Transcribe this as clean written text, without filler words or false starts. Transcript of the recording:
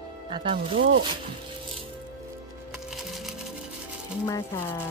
아감으로 백마산.